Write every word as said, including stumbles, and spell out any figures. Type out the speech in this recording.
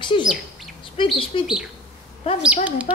Ξύζω. Σπίτι, σπίτι. Πάμε, πάμε, πάμε.